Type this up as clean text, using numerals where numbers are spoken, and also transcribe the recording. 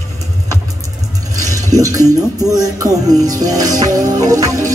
Lo que no pude con mis besos.